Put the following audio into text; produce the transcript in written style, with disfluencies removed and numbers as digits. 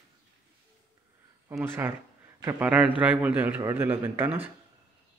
Vamos a reparar el drywall de alrededor de las ventanas.